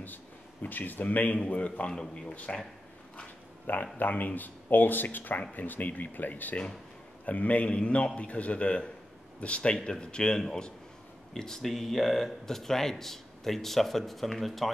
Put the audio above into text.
Which is the main work on the wheel set. That means all 6 crankpins need replacing, and mainly not because of the state of the journals, it's the threads. They'd suffered from the time.